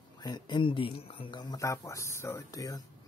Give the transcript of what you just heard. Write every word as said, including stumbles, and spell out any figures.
Ending hanggang matapos. So, ito yun.